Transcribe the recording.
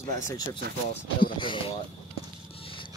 Was about to say trips and falls. That would have hurt a lot.